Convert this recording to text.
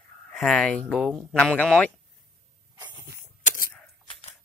2, 4, 5 con rắn mối.